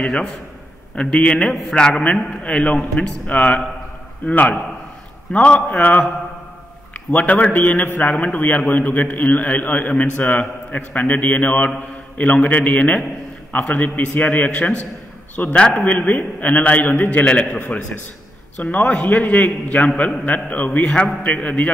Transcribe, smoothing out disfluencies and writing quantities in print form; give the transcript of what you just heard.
Of DNA fragment along means large. Now whatever DNA fragment we are going to get in means expanded DNA or elongated DNA after the PCR reactions, so that will be analyzed on the gel electrophoresis. So now here is an example that we have these are.